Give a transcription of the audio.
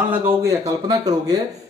लगाओगे या कल्पना करोगे।